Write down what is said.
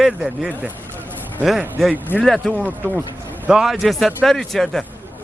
Nerede, nerede? He? Milleti unuttunuz. Daha cesetler içeride.